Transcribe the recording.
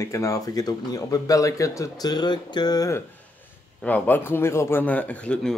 Kanaal. Vergeet ook niet op het belletje te drukken. Ja, welkom weer op een gloednieuwe.